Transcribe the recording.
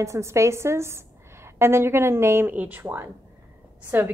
And spaces, and then you're going to name each one. So